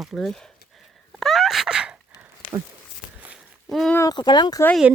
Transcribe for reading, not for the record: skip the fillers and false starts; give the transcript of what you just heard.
อกเลย เขากำลังเคยเห็น